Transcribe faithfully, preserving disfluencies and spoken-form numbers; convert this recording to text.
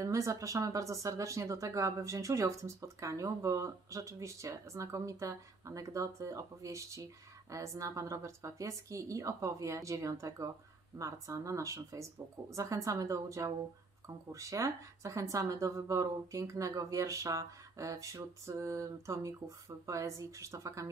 My zapraszamy bardzo serdecznie do tego, aby wziąć udział w tym spotkaniu, bo rzeczywiście znakomite anegdoty, opowieści zna pan Robert Papieski i opowie dziewiątego marca na naszym Facebooku. Zachęcamy do udziału w konkursie, zachęcamy do wyboru pięknego wiersza wśród tomików poezji Krzysztofa Kamińskiego.